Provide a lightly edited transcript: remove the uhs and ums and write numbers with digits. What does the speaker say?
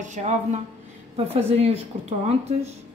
Chávena para fazerem os cortantes.